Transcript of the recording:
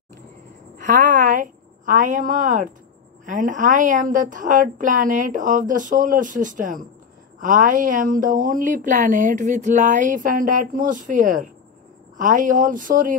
Hi, I am Earth and I am the third planet of the solar system. I am the only planet with life and atmosphere. I also